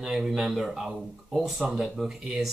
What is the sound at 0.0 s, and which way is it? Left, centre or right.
Speech, centre.